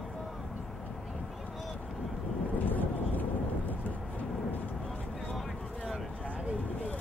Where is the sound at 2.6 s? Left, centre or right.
Left.